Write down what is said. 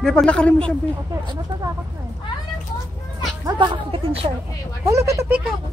Be, paglakarin mo siya, be. Okay, ano, natatakot na eh. Ay, baka kagatin siya. Oh, look at the peacock.